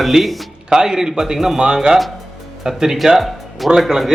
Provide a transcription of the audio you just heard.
மல்லி. காய்கறிகள் பார்த்தீங்கன்னா மாங்காய், கத்திரிக்காய், உருளைக்கிழங்கு.